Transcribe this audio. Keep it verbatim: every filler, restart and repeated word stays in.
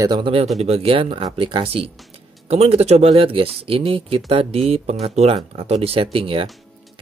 Ya teman-teman ya, untuk di bagian aplikasi. Kemudian kita coba lihat guys, ini kita di pengaturan atau di setting ya.